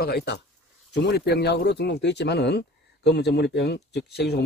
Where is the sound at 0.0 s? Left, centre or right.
Left.